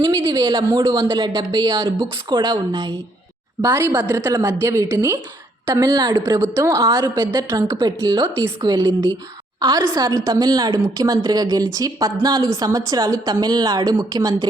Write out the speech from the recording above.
8,376 books కూడా ఉన్నాయి. భారీ భద్రతల మధ్య వీటిని తమిళనాడు ప్రభుత్వం 6 పెద్ద ట్రంక్ పెట్టెల్లో తీసుకువెళ్ళింది. 6 సార్లు తమిళనాడు ముఖ్యమంత్రిగా గెలిచి 14 సంవత్సరాలు తమిళనాడు ముఖ్యమంత్రి.